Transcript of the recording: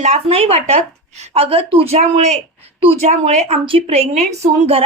लाज नाही वाटत? अगं तुझ्यामुळे आमची प्रेग्नेंट सून घरात.